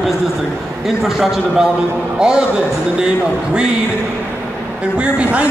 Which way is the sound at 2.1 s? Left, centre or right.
Centre.